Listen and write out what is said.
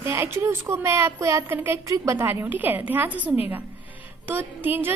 हैं। एक्चुअली उसको मैं आपको याद करने का एक ट्रिक बता रही हूँ, ठीक है, ध्यान से सुनिएगा। तो तीन जो